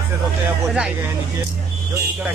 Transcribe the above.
होते हैं वो चले गए हैं नीचे। जो।